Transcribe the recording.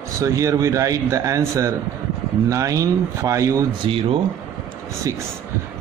So here we write the answer 9506.